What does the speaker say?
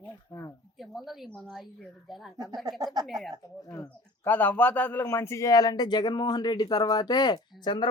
ఇచ్చే ముందర ఈ మన ఐదు జనానికి అందరికీ మేము వేస్తాం. కాదు, అవ్వాతాతలకు మంచి చేయాలంటే జగన్మోహన్ రెడ్డి తర్వాతే చంద్ర.